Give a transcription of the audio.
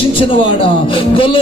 వాడా, గొల్ల.